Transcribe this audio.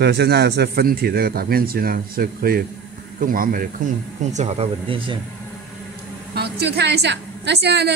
现在是分体这个打片机呢，是可以更完美的控制好它稳定性。好，就看一下，那现在的。